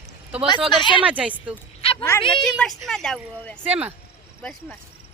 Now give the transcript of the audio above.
તો બસ વગર શેમાં જઈશ તું? મારે નથી બસમાં જ આવવું હવે. શેમાં? બસમાં.